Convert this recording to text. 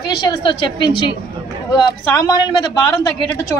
Officials తో చెప్పించి సామాన్యుల మీద భారం తగ్గేటట్టు.